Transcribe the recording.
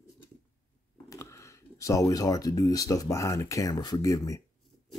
It's always hard to do this stuff behind the camera, forgive me.